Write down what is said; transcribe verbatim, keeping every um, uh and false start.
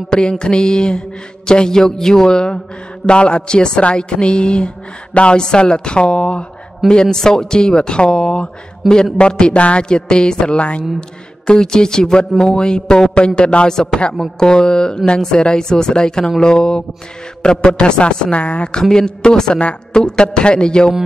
ព្រៀងគ្នា ចេះយោគយល់ដល់អធ្យាស្រ័យគ្នា ដោយសីលធម៌ មានសុជីវធម៌ មានបុត្រធីតាជាទីស្រឡាញ់ គឺជាជីវិតមួយពោពេញទៅដោយសុភមង្គលនិងសិរីសួស្តីក្នុងលោក។ ព្រះពុទ្ធសាសនាគ្មានទស្សនៈទុទិដ្ឋិនិយម។